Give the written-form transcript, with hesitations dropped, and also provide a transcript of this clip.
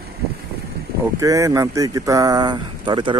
Oke, nanti kita cari-cari.